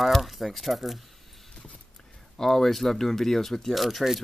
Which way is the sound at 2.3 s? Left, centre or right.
Centre.